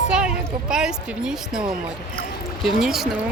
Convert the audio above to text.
Я купаюсь в Північному морі. В Північному.